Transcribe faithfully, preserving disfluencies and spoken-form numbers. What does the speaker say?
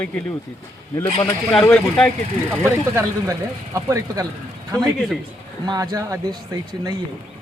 केली होती निलंबनाची कारवाई काय केली? अप्पर आयुक्त कार्यालयातून झाले, अप्पर आयुक्त कार्यालयातून. ठाणा तुम्ही केली? माझ्या आदेश सहीची नाहीये.